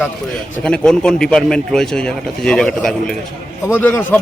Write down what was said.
কাজ করে যাচ্ছে। এখানে কোন কোন ডিপার্টমেন্ট রয়েছে ওই জায়গাটাতে, যে জায়গাটাতে আগুন লেগেছে? আমাদের এখানে সব।